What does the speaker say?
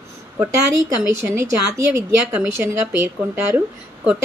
కొఠారీ కమిషన్ని జాతీయ విద్యా కమిషన్గా పేర్కొంటారు.